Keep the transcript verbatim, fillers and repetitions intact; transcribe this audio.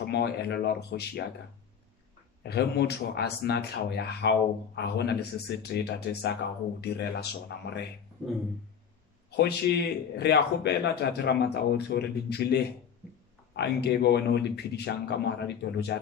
Thoma go elelwa gore, kgoši ya ka, ge motho a sena tlhago ya gago, ga gona le se setee, Tate, sa ka go direla sona, Morena. Mm. Kgoši, re a kgopela, Tate Ramatlaohle, gore lentšu le a nke e be wena o le phedišang ka mogara dipelo tša.